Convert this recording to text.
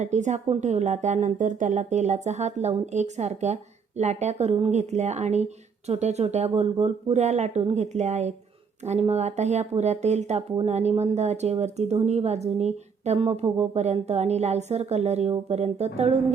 झाकून ठेवला. त्यानंतर त्याला तेलाचा हात लावून एकसारख्या लाट्या करून घेतल्या आणि छोट्या छोट्या गोल गोल पुऱ्या लाटून घेतल्या आहेत. आणि मग आता ह्या पुऱ्या तेल तापवून आणि मंद आचेवरती दोन्ही बाजूनी टम्म फुगोपर्यंत आणि लालसर कलर येऊपर्यंत तळून.